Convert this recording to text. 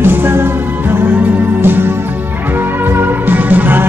Perpisahan.